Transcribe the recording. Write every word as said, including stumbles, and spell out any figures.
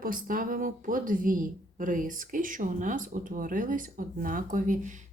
Поставимо по дві риски, що у нас утворились однакові.